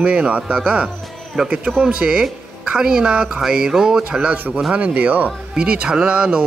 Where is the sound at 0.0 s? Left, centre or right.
Right.